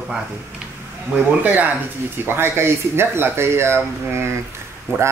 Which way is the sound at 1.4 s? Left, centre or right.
Right.